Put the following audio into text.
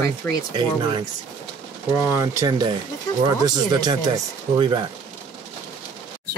By 3, it's 4 8, 9. weeks. We're on 10 day. This is the 10th day. We'll be back.